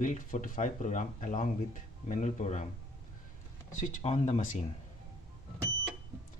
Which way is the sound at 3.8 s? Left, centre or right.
Left.